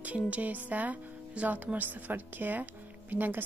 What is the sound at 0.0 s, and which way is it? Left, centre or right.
Speech, right.